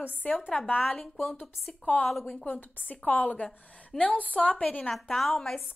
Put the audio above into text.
O seu trabalho enquanto psicólogo, enquanto psicóloga, não só perinatal, mas